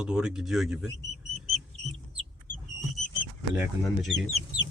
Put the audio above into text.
Doğru gidiyor gibi. Şöyle yakından da çekeyim.